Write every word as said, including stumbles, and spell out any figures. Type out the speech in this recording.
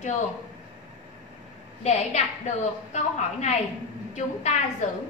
Trường. Để đặt được câu hỏi này, chúng ta giữ.